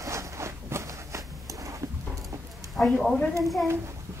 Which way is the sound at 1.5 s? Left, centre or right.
Right.